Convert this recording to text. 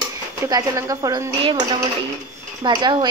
একটু কাঁচা লঙ্কা ফোড়ন দিয়ে মোটামুটি ভাজা হয়ে।